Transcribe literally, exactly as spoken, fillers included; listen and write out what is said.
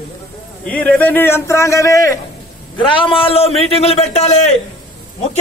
ఈ రెవెన్యూ యంత్రాంగమే గ్రామాల్లో మీటింగులు పెట్టాలి. ముఖ్య.